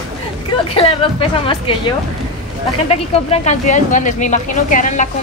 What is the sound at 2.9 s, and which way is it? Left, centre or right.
Speech, left.